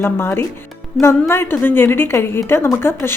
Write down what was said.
മാറി നന്നായിട്ടൊന്ന് ഞെരടി കഴുകിയിട്ട് നമുക്ക് പ്രഷർ